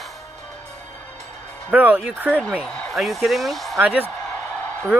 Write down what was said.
Bro, you critted me. Are you kidding me? I just